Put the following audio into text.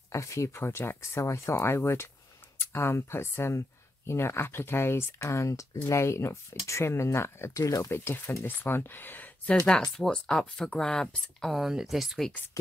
a few projects. So I thought I would put some, you know, appliques and lay, not trim and that, do a little bit different this one. So that's what's up for grabs on this week's.